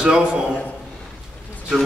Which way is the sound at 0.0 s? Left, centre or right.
Centre.